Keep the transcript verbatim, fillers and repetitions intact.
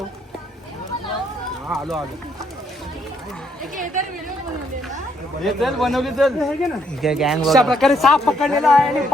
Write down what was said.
आलो आलो. चल, बनवली, चल. गँग. अशा प्रकारे साप पकडलेला आहे आणि.